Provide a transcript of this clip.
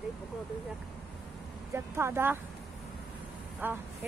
Tej pogody, jak pada. A.